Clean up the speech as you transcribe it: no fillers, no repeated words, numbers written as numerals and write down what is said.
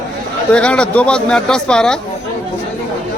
তো এখানে একটা দোবাজ ম্যাড্রাস পায়রা।